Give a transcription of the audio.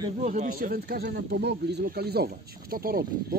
By było, żebyście wędkarze nam pomogli zlokalizować, kto to robi, bo